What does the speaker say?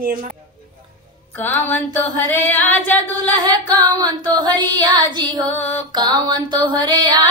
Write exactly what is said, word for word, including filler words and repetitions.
कावन तोहरे आजा दुल्हे, कावन तोहरी आजी हो, कावन तोहरे।